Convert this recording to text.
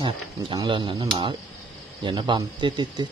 Ha, mình chặn lên là nó mở. Giờ nó băm tít tít tít.